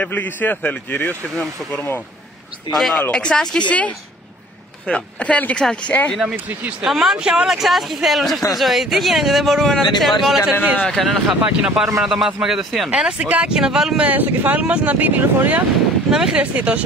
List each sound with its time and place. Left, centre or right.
0.0 s a man's voice: left
1.3 s speech: centre
6.2 s speech: right
6.8 s speech: centre
11.4 s speech: centre
13.2 s speech: right
13.5 s speech: centre
14.0 s speech: right
16.1 s speech: centre
16.3 s speech: centre